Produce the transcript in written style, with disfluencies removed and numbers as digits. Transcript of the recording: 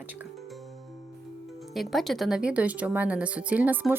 Як бачите на відео, що в мене не суцільна смужка,